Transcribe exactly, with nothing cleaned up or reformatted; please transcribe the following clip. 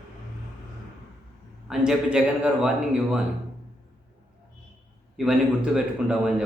అని చెప్పి జగన్ గారు వార్నింగ్ ఇవ్వాలి. ఇవన్నీ గుర్తుపెట్టుకుంటామని చెప్పి.